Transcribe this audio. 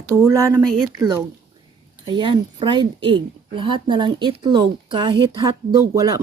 Tula na may itlog. Ayan, fried egg. Lahat na lang itlog, kahit hotdog, wala.